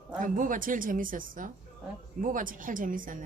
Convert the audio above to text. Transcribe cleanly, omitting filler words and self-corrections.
뭐가 제일 재밌었어? 어? 뭐가 제일 재밌었는데?